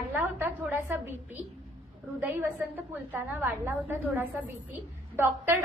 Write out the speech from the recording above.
वाढला होता थोडासा बीपी, हृदयी वसंत फुलताना वाढला होता थोडासा बीपी. डॉक्टर.